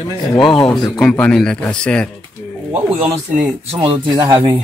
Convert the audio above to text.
What of the company, like I said? What we understand, some of the things not having.